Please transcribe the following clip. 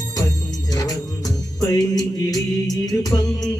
പഞ്ചവർണ്ണ പൈങ്കിളിയിൽ.